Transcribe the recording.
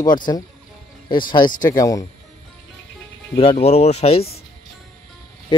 পারছেন এর সাইজটা কেমন, বিরাট বড় বড় সাইজ।